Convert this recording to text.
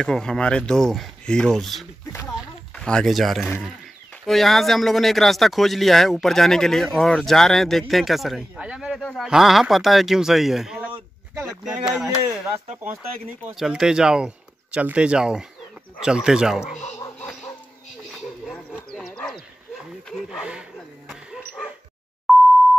देखो हमारे दो हीरोज आगे जा रहे हैं। तो यहाँ से हम लोगों ने एक रास्ता खोज लिया है ऊपर जाने के लिए और जा रहे हैं, देखते हैं कैसा रहे। हाँ हाँ पता है क्यों सही है। ये रास्ता पहुँचता है कि नहीं पहुँचता। चलते जाओ चलते जाओ चलते जाओ।